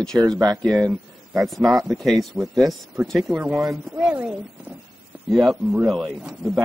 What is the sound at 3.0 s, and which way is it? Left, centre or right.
Speech, centre.